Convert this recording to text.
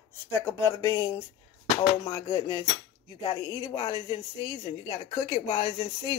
Speckled butter beans. Oh my goodness. You got to eat it while it's in season. You got to cook it while it's in season.